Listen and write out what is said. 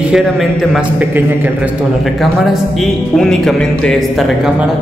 Ligeramente más pequeña que el resto de las recámaras y únicamente esta recámara.